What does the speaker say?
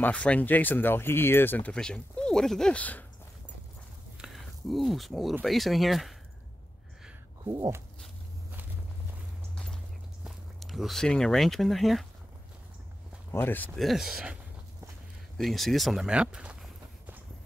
My friend Jason, though, he is into fishing. Ooh, what is this? Ooh, small little basin here. Cool. Little seating arrangement here. What is this? You can see this on the map.